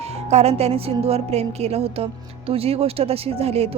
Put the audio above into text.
कारण त्याने सिंधूवर प्रेम केलं होतं. तुझी गोष्ट तशीच झाली आहे. तू.